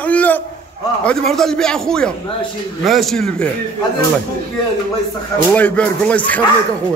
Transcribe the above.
لا هذه معروضة للبيع أخويا. ماشي للبيع. الله يسخر. الله يبارك، الله يسخر لك أخويا.